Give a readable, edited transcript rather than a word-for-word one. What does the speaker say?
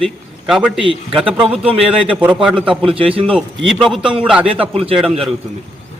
కాబట్టి గత ప్రభుత్వం ఏదైతే పొరపాట్లు తప్పులు చేసిందో ఈ ప్రభుత్వం కూడా అదే తప్పులు చేయడం జరుగుతుంది.